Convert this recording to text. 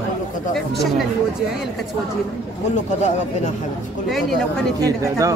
كله قضاء. مش إحنا اللي نوديها، هي اللي كانت تودينا. كله قضاء ربنا يا حبيبتي، كله قضاء لأن لو كانت هي اللي كانت. ده.